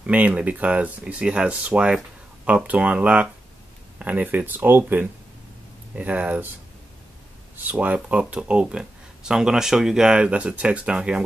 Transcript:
Mainly because you see it has swipe up to unlock, and if it's open, it has swipe up to open. So I'm gonna show you guys, that's a text down here. I'm